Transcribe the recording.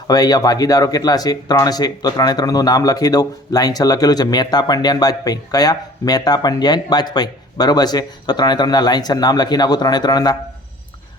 હવે અહીંયા ભાગીદારો કેટલા છે? ત્રણ છે, તો ત્રણે ત્રણનું નામ લખી દઉં. લાઈનસર લખેલું છે મહેતા, પંડ્યાન, બાજપેયી. કયા? મહેતા, પંડ્યાન, બાજપેયી, બરોબર છે. તો ત્રણે ત્રણના લાઈનસર નામ લખી નાખું ત્રણે ત્રણના.